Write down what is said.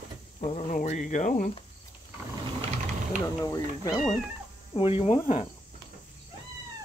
I don't know where you're going. I don't know where you're going. What do you want?